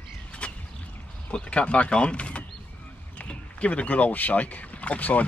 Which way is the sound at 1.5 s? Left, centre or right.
Left.